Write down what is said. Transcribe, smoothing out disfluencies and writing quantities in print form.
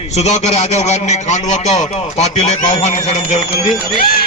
సుధాకర్ యాదవ్ గారిని కాండువాతో పార్టీలోకి ఆహ్వానించడం జరుగుతుంది.